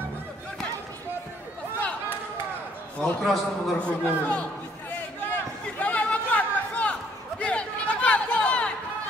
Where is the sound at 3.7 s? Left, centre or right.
Centre.